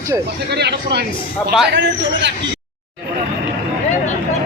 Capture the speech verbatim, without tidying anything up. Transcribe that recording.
বাসের গাড়ি আটক করা হয়নি। বা-